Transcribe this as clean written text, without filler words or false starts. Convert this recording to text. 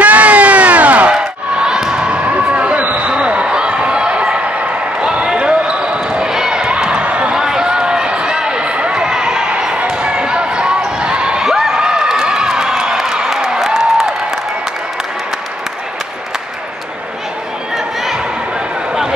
Yeah!